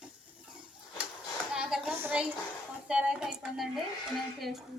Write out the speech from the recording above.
కాకరకాయ ఫ్రై పప్పుచారు అయితే అయిపోయిందండి. నేను టేస్ట్.